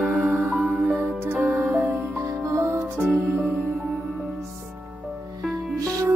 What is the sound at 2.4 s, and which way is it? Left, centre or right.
Music, right.